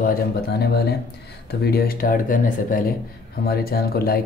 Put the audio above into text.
तो आज हम बताने वाले हैं। तो वीडियो स्टार्ट करने से पहले हमारे चैनल को लाइक।